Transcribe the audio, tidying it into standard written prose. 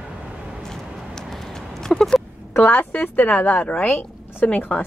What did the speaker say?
Clases de nadar, right? Swimming class.